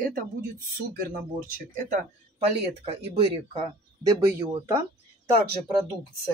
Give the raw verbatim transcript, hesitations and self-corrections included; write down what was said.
Это будет супер наборчик. Это палетка Иберика де Бейота. Также продукция.